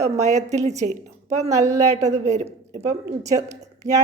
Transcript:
മയത്തിൽ ചെയ്യണം. അപ്പം നല്ലതായിട്ടത് വരും. ഇപ്പം ഞാൻ.